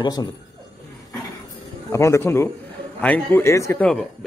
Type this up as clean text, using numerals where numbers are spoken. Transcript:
ବସନ୍ତୁ। ଆପଣ ଦେଖନ୍ତୁ, ଆଇଙ୍କୁ ଏଜ୍ କେତେ ହବ?